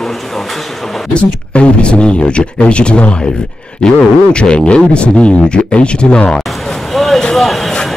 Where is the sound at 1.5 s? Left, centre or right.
Left.